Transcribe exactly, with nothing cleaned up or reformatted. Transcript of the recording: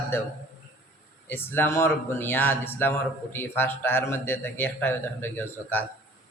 দেও। ইসলামর বুনিয়াদ, ইসলামর খুঁটি পাঁচটার মধ্যে থেকে একটা হইল গিয়ে জকাত।